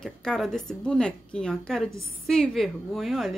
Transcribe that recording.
A cara desse bonequinho, a cara de sem vergonha, olha.